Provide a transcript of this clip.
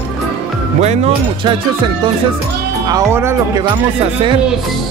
Bueno, muchachos, entonces ahora lo que vamos a hacer.